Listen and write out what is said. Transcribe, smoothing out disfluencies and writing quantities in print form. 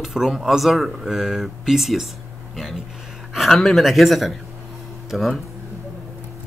From other PCs، يعني حمل من أجهزة تانية، تمام.